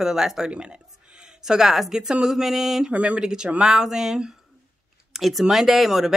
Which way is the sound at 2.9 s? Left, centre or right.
Right.